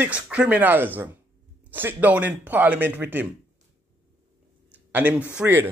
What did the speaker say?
Six criminals sit down in parliament with him. And him afraid.